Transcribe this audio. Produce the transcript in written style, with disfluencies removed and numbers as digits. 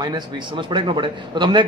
-20. સમજ પડે કે ન પડે? તો તમને.